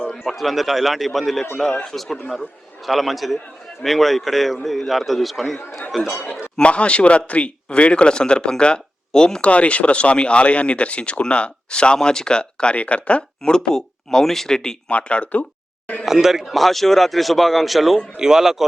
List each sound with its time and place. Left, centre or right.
0.1 s a man's voice: centre
6.6 s speech: left
9.5 s speech: left
14.8 s speech: left
16.0 s a man's voice: centre